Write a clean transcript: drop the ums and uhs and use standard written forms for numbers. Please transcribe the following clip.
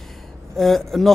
Nog.